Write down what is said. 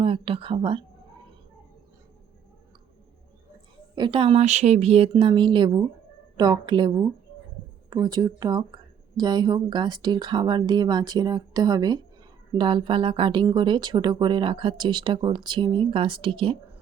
একটা খাবার। এটা আমার সেই ভিয়েতনামি লেবু, টক লেবু, প্রচুর টক। যাই হোক, গাছটির খাবার দিয়ে বাঁচিয়ে রাখতে হবে। ডালপালা কাটিং করে ছোট করে রাখার চেষ্টা করছি আমি গাছটিকে।